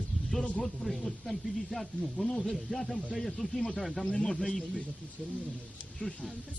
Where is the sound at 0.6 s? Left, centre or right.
Centre.